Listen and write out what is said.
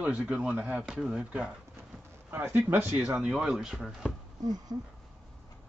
Oilers a good one to have too. They've got, I think Messier is on the Oilers for. Mm-hmm.